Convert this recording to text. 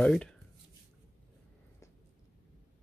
Road.